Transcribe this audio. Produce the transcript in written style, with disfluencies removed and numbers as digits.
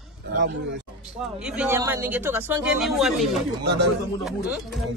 Hivi jamani, ningetoka swangeniua mimi.